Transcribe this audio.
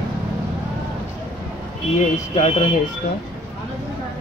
ये स्टार्टर है इसका।